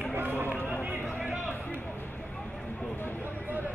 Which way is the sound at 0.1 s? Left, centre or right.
Right.